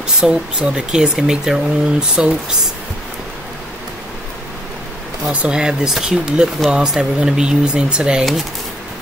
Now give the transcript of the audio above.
Soap so the kids can make their own soaps. Also have this cute lip gloss that we're going to be using today.